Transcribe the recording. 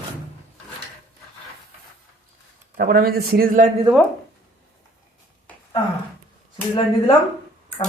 তারপরে আমি যে সিরিজ লাইন দিয়ে দেবো, সিরিজ লাইন দিয়ে দিলাম।